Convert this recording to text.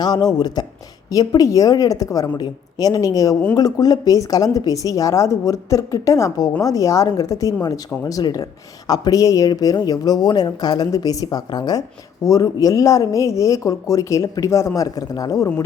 நானும் ஒருத்தன். எப்படி 7 இடத்துக்கு வர முடியும்? ஏன்னா நீங்கள் உங்களுக்குள்ளே கலந்து பேசி யாராவது ஒருத்தர்கிட்ட நான் போகணும், அது யாருங்கிறத தீர்மானிச்சுக்கோங்கன்னு சொல்லிடுறாரு. அப்படியே 7 பேரும் எவ்வளவோ நேரம் கலந்து பேசி பார்க்குறாங்க. எல்லாருமே இதே கோரிக்கையில் பிடிவாதமாக இருக்கிறதுனால ஒரு